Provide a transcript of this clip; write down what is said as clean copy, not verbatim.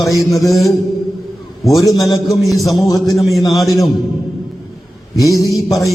പറയുന്നത് ഒരു നിലക്കും ഈ സമൂഹത്തിനും ഈ നാടിനും ഈ പറയുന്ന.